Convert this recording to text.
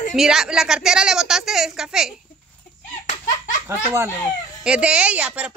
Mira, la cartera le botaste el café. ¿Cuánto vale vos? Es de ella, pero...